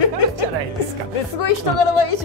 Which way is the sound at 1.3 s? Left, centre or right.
Left.